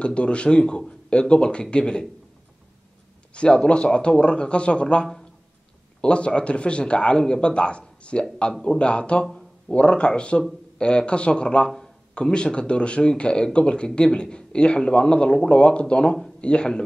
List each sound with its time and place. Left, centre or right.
0.0 s a man's voice: left
3.3 s a man's voice: left